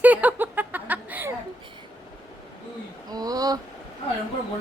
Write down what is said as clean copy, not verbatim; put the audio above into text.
ও।